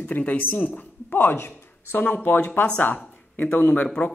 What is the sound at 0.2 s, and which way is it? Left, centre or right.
Speech, left.